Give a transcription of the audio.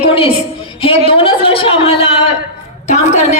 19 हे दोनच वर्ष आम्हाला काम करण्या.